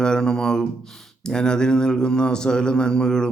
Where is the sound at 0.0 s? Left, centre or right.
Centre.